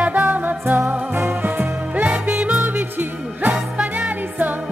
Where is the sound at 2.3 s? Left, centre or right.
Centre.